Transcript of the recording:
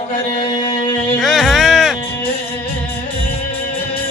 કરે.